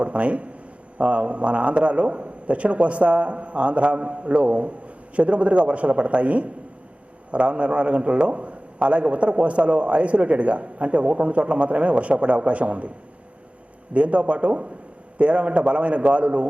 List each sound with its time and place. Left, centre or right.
0.0 s a man's voice: right
13.9 s a man's voice: right